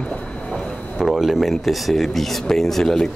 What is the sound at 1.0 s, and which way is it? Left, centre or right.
Speech, centre.